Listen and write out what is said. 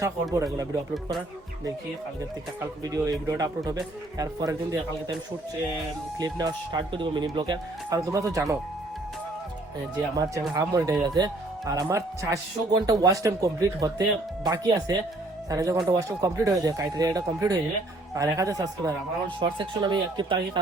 করবো regular video upload করার। দেখি কালকের থেকে, কালকে ভিডিও, এই ভিডিওটা আপলোড হবে, তারপরের দিন থেকে কালকে আমি শুট ক্লিপ নেওয়া স্টার্ট করে দেবো মিনি ব্লগের। কারণ তোমরা তো জানো যে আমার channel half monetize আছে, আর আমার 400 ঘন্টা watch time complete হতে বাকি আছে। 400 ঘন্টা watch time complete হয়ে যায়, ক্রাইটেরিয়াটা কমপ্লিট হয়ে যায়, আর 1000 সাবস্ক্রাইবার। আমার শর্ট সেকশন আমি অ্যাক্টিভ থাকি।